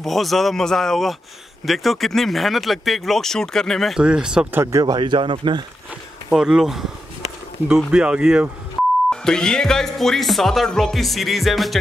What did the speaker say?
बहुत ज़्यादा मज़ा आया होगा। देखते हो कितनी मेहनत लगती है एक व्लॉग शूट करने में। तो ये सब थक गए भाईजान अपने, और लो धूप भी आ गई है। तो ये गाइस पूरी 7-8 व्लॉग की सीरीज है। मैं।